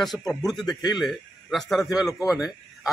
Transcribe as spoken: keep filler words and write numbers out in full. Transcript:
ପ୍ରବୃତ୍ତି ଦେଖେଇଲେ ରାସ୍ତାରେ ଥିବା ଲୋକମାନେ।